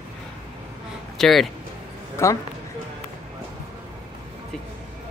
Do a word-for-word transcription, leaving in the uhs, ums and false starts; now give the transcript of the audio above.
Jared, come.